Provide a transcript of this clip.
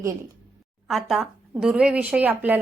गेली. आता दुर्वेविषयी आपल्याला.